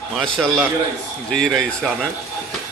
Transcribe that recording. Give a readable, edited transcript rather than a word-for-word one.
മാഷല്ല, ഗീ റൈസാണ്.